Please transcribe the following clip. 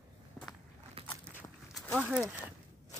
Ага.